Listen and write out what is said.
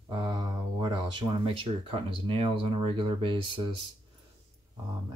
What else? You want to make sure you're cutting his nails on a regular basis.